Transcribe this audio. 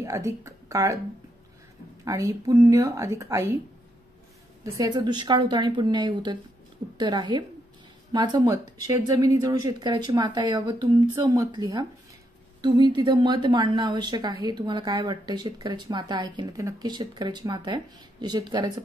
अधिक काळ आणि पुण्य अधिक आई. जसं याचं दुष्काळ होतं आणि पुण्याई होतं उत्तर आहे. माझं मत, शेतजमिनी जणू शेतकऱ्याची माता याबाबत तुमचं मत लिहा. तुम्ही तिथं मत मांडणं आवश्यक आहे. तुम्हाला काय वाटतंय, शेतकऱ्याची माता आहे की नाही? ते नक्कीच शेतकऱ्याची माता आहे. जे शेतकऱ्याचं.